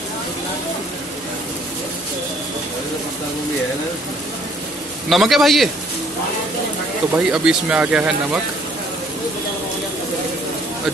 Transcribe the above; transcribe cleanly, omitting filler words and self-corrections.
नमक है भाई ये? तो भाई अभी इसमें आ गया है नमक।